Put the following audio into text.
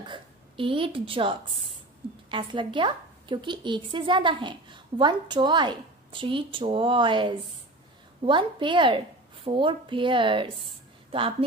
8 jugs, S लग गया क्योंकि एक से ज्यादा है। 1 toy, 3 toys. 1 pair, 4 pairs. तो आपने